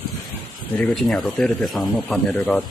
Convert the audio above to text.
入り口にはドゥテルテさんのパネルがあっ